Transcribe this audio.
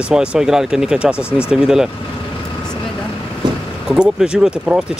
Svoje soigralke, nekaj časa se niste videle. Seveda. Kako pa preživljate prosti